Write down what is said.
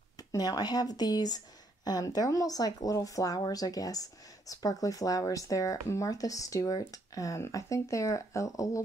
Now I have these, they're almost like little flowers, I guess, sparkly flowers. They're Martha Stewart. I think they're a little